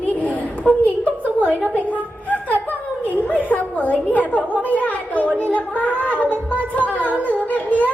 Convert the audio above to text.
นี่องค์หญิงต้องเสวยนะเพคะ ถ้าเกิดว่าองค์หญิงไม่เสวยเนี่ย บอกว่าไม่อยากกินเลยละป้าทำไมป้าชอบเราหรือแบบเนี้ย